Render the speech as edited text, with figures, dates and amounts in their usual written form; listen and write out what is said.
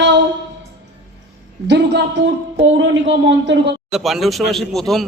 দুর্গাপুর পৌর নিগম অন্তর্গত। পাণ্ডবেশ্বরবাসী প্রথম।